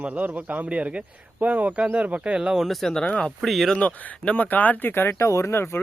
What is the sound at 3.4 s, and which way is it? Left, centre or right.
Speech, centre.